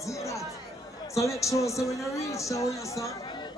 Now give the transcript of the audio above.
See that? So make sure so when you reach down here, sir.